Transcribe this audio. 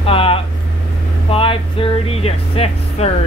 5:30 to 6:30.